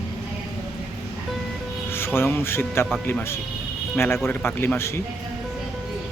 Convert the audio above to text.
স্বয়ং সিদ্ধা পাগলি মাসি, মেলাঘরের পাগলি মাসি।